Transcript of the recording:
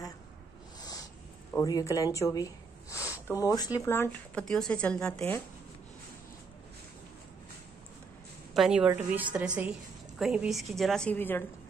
है। और ये कलेंचो भी। तो मोस्टली प्लांट पत्तियों से चल जाते हैं। पेनीवर्ट भी इस तरह से ही, कहीं भी इसकी जरा सी भी जड़।